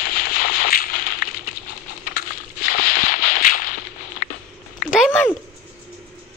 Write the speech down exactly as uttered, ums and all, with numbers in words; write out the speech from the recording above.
Diamond.